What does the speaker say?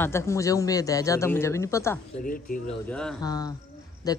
तक मुझे उम्मीद है, ज्यादा मुझे भी नहीं पता। शरीर ठीक रहो जा। हाँ। देख।